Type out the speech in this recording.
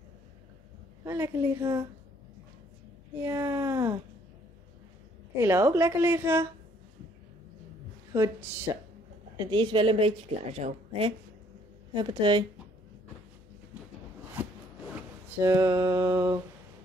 Ga lekker liggen. Ja. Kayla ook lekker liggen. Goed zo. Het is wel een beetje klaar zo, hè? Huppatee. Zo.